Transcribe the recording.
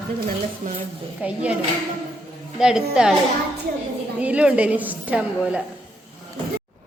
നല്ല സ്മാർട്ട്. കയ്യാണ്. ഇതടുത്ത ആള്. ഇതിലുണ്ട് ഇനി ഇഷ്ടം പോലെ.